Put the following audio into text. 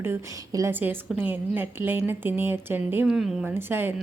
ఇలా చేసుకుని ఎన్ని అట్లయినా తినేయచ్చండి. మనిషి.